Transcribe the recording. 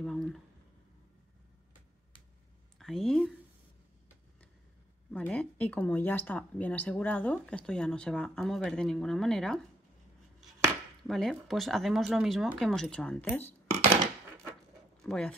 Uno. Ahí, ¿vale? Y como ya está bien asegurado, que esto ya no se va a mover de ninguna manera, ¿vale? Pues hacemos lo mismo que hemos hecho antes. Voy a hacer